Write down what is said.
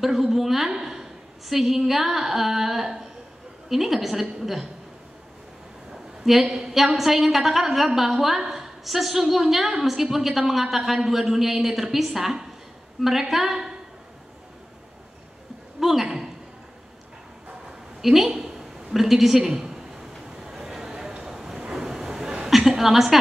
Berhubungan sehingga ini nggak bisa udah. Ya, yang saya ingin katakan adalah bahwa sesungguhnya meskipun kita mengatakan dua dunia ini terpisah, mereka hubungan. Ini berhenti di sini. Lama sekali.